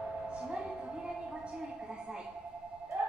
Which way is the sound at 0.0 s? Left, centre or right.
Centre.